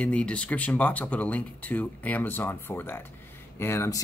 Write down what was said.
In the description box, I'll put a link to Amazon for that. And I'm